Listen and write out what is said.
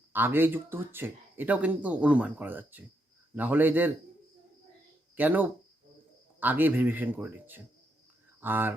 আগেই যুক্ত হচ্ছে, এটাও কিন্তু অনুমান করা যাচ্ছে। না হলে এদের কেন আগেই ভেরিফিকেশন করে নিচ্ছে? আর।